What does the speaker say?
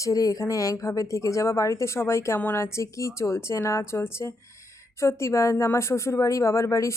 ছেড়ে এখানে একভাবে থেকে যাওয়া, বাড়িতে সবাই কেমন আছে, কি চলছে না চলছে, সত্যি বা আমার শ্বশুর বাড়ি বাবার বাড়ি।